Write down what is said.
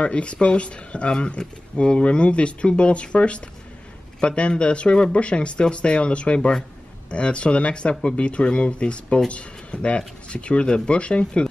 Are exposed. We'll remove these two bolts first, but then the swaybar bushings still stay on the sway bar. And so the next step would be to remove these bolts that secure the bushing to.